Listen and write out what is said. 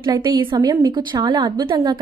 అయితే ఈ సమయం మీకు చాలా అద్భుతంగా.